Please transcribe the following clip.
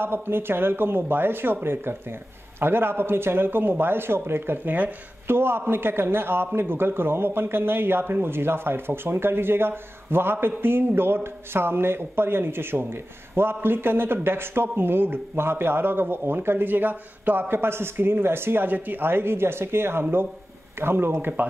आप अपने चैनल को मोबाइल से ऑपरेट करते हैं, अगर आप अपने चैनल को मोबाइल से ऑपरेट करते हैं तो आपने क्या करना है, आपने Google Chrome open करना है या फिर Mozilla Firefox on कर लीजिएगा। वहाँ पे 3 डॉट सामने ऊपर या नीचे शो होंगे, वो आप क्लिक करना है तो डेस्कटॉप मोड वहाँ पे आ रहा होगा, वो ऑन कर लीजिएगा। तो आपके पास स्क्रीन वैसी ही आ जाती आएगी जैसे कि हम लोगों के पास।